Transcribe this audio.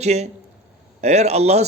Ki eğer Allah'ı